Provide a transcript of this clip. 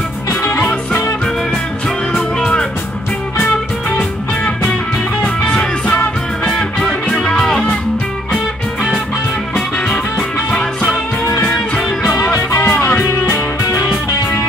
Want something they didn't tell you to want. Say something they didn't put in your mouth. Find something they didn't tell you to hunt for.